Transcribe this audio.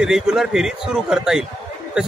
Regular फेरी सुरू करता येईल. तशी.